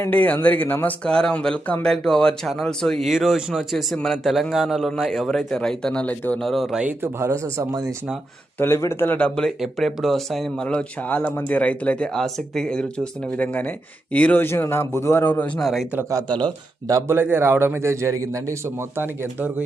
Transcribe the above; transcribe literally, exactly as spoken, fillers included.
అండి, అందరికీ నమస్కారం. Welcome back to our channel. So ఈ రోజున వచ్చేసి మన తెలంగాణలో ఉన్న ఎవరైతే రైతన్నలు అయితే ఉన్నారో, రైతు భరోసా సంబంధించిన తొలి విడతల డబ్బులు ఎప్పుడెప్పుడు వస్తాయని మనలో చాలా మంది రైతులైతే ఆసక్తి ఎదురు చూస్తున్న విధంగానే ఈ రోజున బుధవారం రోజున రైతుల ఖాతాలో డబ్బులు అయితే రావడం అయితే జరిగిందండి. సో మొత్తానికి ఎంతవరకు.